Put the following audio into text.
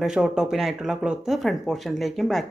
short ടോപ്പിനായിട്ടുള്ള cloth front പോർഷനിലേക്കും back